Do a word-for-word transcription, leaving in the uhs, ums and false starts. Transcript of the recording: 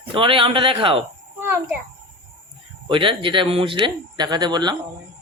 তোমার ওই আমটা দেখাও। আমটা। ওইটা যেটা মুছলে দেখাতে বললাম।